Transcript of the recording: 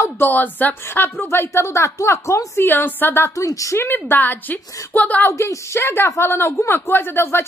Maldosa, aproveitando da tua confiança, da tua intimidade. Quando alguém chega falando alguma coisa, Deus vai